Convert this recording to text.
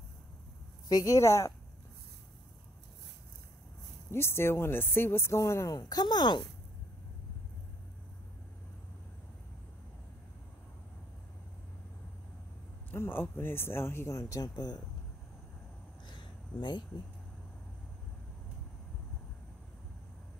Figure it out. You still want to see what's going on. Come on. I'm going to open this now. He going to jump up. Maybe.